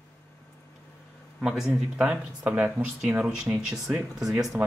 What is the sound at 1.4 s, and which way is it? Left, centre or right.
Speech, centre.